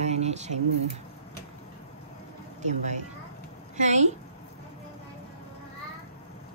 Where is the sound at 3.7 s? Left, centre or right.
Centre.